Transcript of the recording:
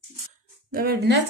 دابا البنات.